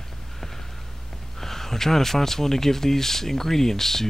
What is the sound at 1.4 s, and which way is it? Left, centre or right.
Speech, centre.